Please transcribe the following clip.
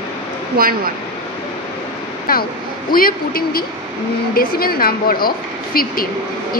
1 1. Now we are putting the decimal number of 15.